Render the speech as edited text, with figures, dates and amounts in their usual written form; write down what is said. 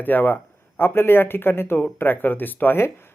यावा. आपल्याला या ठिकाणी तो ट्रॅकर दिसतो आहे.